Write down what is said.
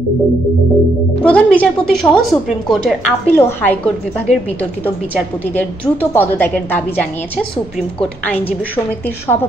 প্রধান বিচারপতি সহ সুপ্রিম কোর্টের আপিল ও হাইকোর্ট বিভাগের বিতর্কিত বিচারপতিদের দ্রুত পদত্যাগের দাবি জানিয়েছে সুপ্রিম কোর্ট আইনজীবী সমিতির।